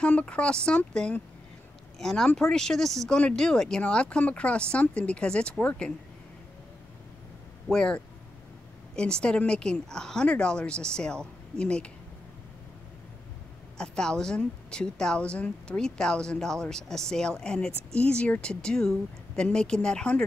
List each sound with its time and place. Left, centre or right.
0.0 s a woman's voice: centre
7.7 s a woman's voice: centre
13.7 s a woman's voice: centre